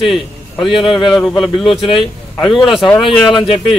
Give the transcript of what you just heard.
15,000 రూపాయల బిల్లు వచ్చినాయి. అవి కూడా సవరణ చేయాలని చెప్పి.